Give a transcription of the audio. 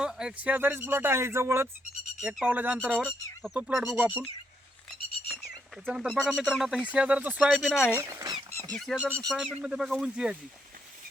एक शेजारीच प्लॉट आहे जवळच, एक पावलाच्या अंतरावर, तर तो प्लॉट बघू आपण. त्याच्यानंतर बघा मित्रांनो, आता ही शेजारचं सोयाबीन आहे. ही शेजारचं सोयाबीनमध्ये बघा उंची याची.